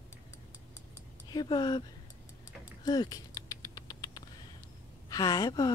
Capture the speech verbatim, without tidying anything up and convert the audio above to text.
Here, Bob. Look. Hi, Bob.